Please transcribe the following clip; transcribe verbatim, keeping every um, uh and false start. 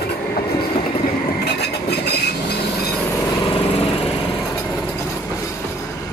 (no speech)